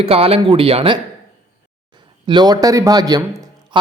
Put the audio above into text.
കാലം കൂടിയാണ്. ലോട്ടറി ഭാഗ്യം.